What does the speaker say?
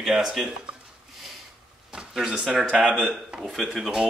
Gasket. There's a center tab that will fit through the hole.